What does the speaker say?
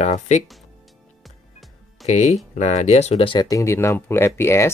Grafik. Oke, nah dia sudah setting di 60 fps.